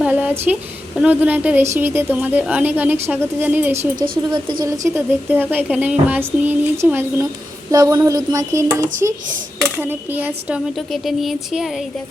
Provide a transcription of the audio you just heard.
ভালো আছি। তো নতুন একটা রেসিপিতে তোমাদের অনেক অনেক স্বাগত জানিয়ে রেসিপিটা শুরু করতে চলেছি। তো দেখতে থাকো, এখানে আমি মাছ নিয়ে নিয়েছি, মাছগুলো লবণ হলুদ মাখিয়ে নিয়েছি। এখানে পেঁয়াজ টমেটো কেটে নিয়েছি। আর এই দেখো।